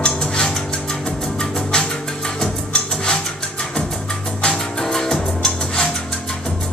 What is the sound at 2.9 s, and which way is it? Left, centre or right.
Music, centre.